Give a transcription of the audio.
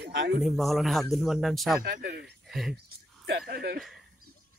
উনি মাওলানা আব্দুল মান্নান সাহেব।